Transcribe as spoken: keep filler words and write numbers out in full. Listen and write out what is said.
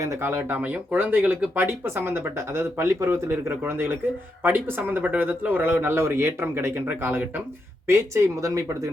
இந்த காலகட்டம் அமையும். குழந்தைகளுக்கு படிப்பு சம்பந்தப்பட்ட, அதாவது பள்ளி பருவத்தில் இருக்கிற குழந்தைகளுக்கு படிப்பு சம்பந்தப்பட்ட விதத்தில் ஓரளவு நல்ல ஒரு ஏற்றம் கிடைக்கின்ற காலகட்டம். பேச்சை முதன்மைப்படுத்துகின்ற.